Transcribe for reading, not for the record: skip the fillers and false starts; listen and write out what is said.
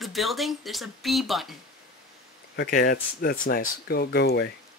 The building, there's a B button. Okay, that's nice. Go away.